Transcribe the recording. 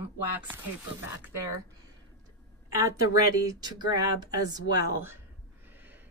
Wax paper back there at the ready to grab as well.